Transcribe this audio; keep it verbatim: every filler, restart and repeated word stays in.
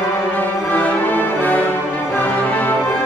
(no speech)